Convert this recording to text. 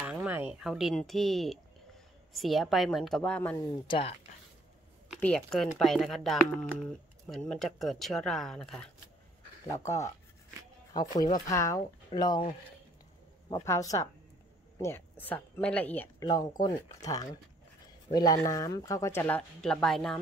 างใหม่เอาดินที่ เสียไปเหมือนกับว่ามันจะ เปียกเกินไปนะคะดำเหมือนมันจะเกิดเชื้อรานะคะ แล้วก็ เอาขุยมะพร้าวลอง มะพร้าวสับ เนี่ยสับไม่ละเอียดรองก้นกระถาง เวลาน้ำเขาก็จะระบายน้ำ